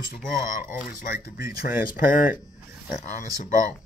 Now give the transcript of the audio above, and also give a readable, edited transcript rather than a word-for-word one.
First of all, I always like to be transparent and honest about